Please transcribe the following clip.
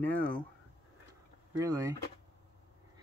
No, really.